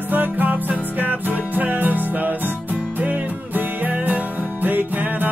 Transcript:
The cops and scabs would test us. In the end, they cannot.